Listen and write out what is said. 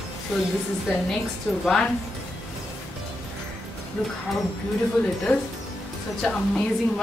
So this is the next one. Look how beautiful it is. Such an amazing one.